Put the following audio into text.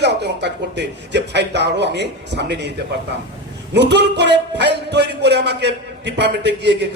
হতো কাজ করতে, যে ফাইলটা আরো আমি সামনে নিয়ে যেতে পারতাম। নতুন করে ফাইল তৈরি করে আমাকে ডিপার্টমেন্টে গিয়ে গিয়ে।